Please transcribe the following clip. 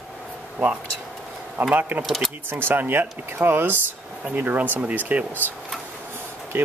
Locked. I'm not going to put the heatsinks on yet because I need to run some of these cables.